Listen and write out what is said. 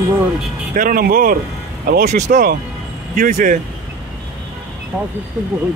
13 নম্বর। আর অসুস্থ কি হয়েছে?